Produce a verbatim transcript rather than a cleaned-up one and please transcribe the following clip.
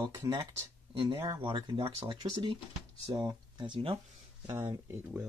Connect in there. Water conducts electricity, so as you know, um, it will.